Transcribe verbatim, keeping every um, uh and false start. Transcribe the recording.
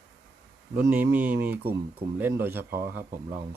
รุ่นนี้มีมีกลุ่มกลุ่มเล่นโดยเฉพาะครับผมลอง